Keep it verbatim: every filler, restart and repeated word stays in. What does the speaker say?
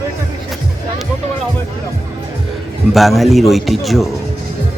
বাঙালির ঐতিহ্য।